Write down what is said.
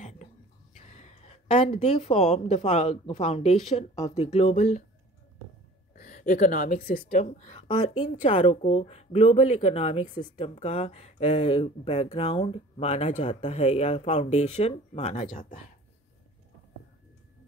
And they form the foundation of the global economic system. और इन चारों को global economic system का background माना जाता है या फाउंडेशन माना जाता है।